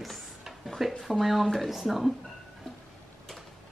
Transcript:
Quick before my arm goes numb.